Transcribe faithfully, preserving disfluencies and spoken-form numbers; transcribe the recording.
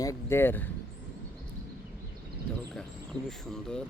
মেঘদের খুবই সুন্দর।